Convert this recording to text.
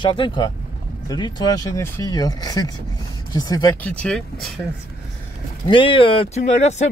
Jardin, quoi. Salut toi, jeune fille. Je sais pas qui tu es. Mais tu m'as l'air sympa.